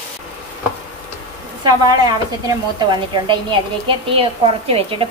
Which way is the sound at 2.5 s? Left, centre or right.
Centre.